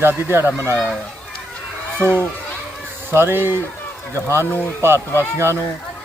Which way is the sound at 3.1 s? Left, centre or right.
Right.